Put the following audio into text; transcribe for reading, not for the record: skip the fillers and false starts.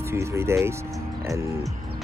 2-3 days, and